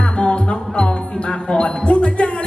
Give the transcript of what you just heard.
มองน้องตองสีมาคอน กูสัญญา